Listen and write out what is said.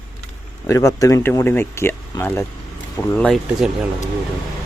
ഒരു 10 മിനിറ്റും കൂടി വെക്കുക, നല്ല ഫുള്ളായിട്ട് ചെളി ഇളകി വരും.